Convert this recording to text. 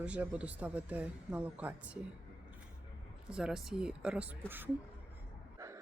Вже буду ставити на локації. Зараз її розпушу.